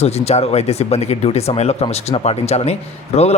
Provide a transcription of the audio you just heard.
సూచించారు. వైద్య సిబ్బందికి డ్యూటీ సమయంలో క్రమశిక్షణ పాటించాలని, రోగుల